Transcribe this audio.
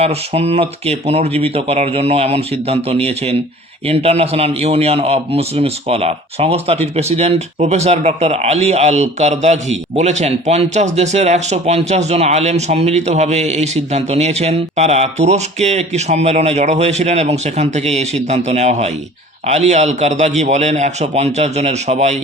সুন্নতকে পুনর্জীবিত করার জন্য এমন সিদ্ধান্ত নিয়েছেন International Union of Muslim Scholar। সংস্থাটির president professor doctor Ali Al Kardaghi বলেছেন, 50 দেশের 150 জন আলেম সম্মিলিতভাবে এই সিদ্ধান্ত নিয়েছেন। তারা তুরস্কে একটি সম্মেলনে জড়ো হয়েছিলেন এবং সেখান থেকে এই সিদ্ধান্ত নেওয়া হয়। আলী আল কারদাগি বলেন, 150 জনের সবাই।